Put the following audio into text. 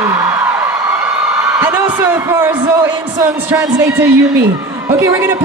And also for Zo In-sung's translator, Yumi. Okay, we're gonna